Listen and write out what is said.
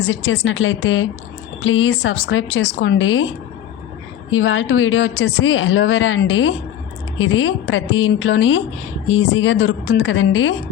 Visit చేసినట్లయితే please subscribe చేసుకోండి. ఇవాళ వీడియో వచ్చేసి అలోవెరా అండి. ఇది ప్రతి ఇంట్లోని ఈజీగా దొరుకుతుంది కదండి.